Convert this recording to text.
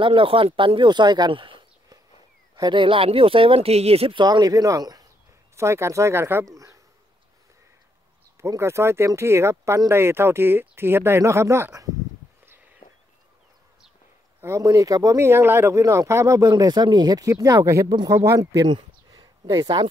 ลำละครปั่นวิวซอยกัน ให้ได้ล้านวิวใส่วันที่ 22 นี่พี่น้อง ซอยกัน ซอยกันครับ ผมก็ซอยเต็มที่ครับ ปั่นได้เท่าที่เฮ็ดได้เนาะครับเนาะ เอา มื้อนี้ก็บ่มีหยังหลายดอกพี่น้อง พามาเบิ่งได้ส่ำนี้ เฮ็ดคลิปยาวก็เฮ็ดบ่ค่อยบ่ทันเป็น ได้